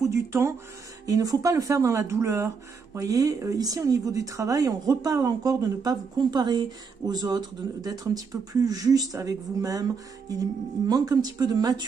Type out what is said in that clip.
Du temps et il ne faut pas le faire dans la douleur. Vous voyez, ici au niveau du travail, on reparle encore de ne pas vous comparer aux autres, d'être un petit peu plus juste avec vous-même. Il manque un petit peu de maturité.